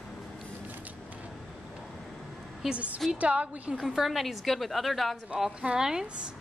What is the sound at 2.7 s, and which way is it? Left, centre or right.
A woman's voice, right.